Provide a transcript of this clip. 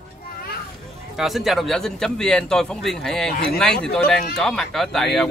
Xin chào độc giả Zing.vn, tôi phóng viên Hải An. Hiện nay thì tôi đang có mặt ở tại